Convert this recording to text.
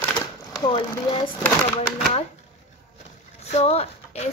खोल दिया इसके कवर नाल। सो।